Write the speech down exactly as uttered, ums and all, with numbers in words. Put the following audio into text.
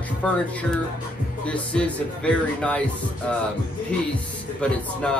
Furniture. This is a very nice um, piece, but it's not.